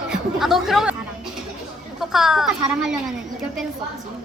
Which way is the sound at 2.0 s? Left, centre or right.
Centre.